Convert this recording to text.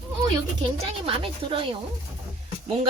여기 굉장히 마음에 들어요. 뭔가.